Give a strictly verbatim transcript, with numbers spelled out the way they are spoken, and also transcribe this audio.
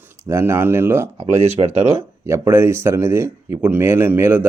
దాన్ని ఆన్లైన్లో అప్లై చేసి పెడతారు. ఎప్పుడైనా ఇస్తారనేది ఇప్పుడు మేలో మేలో.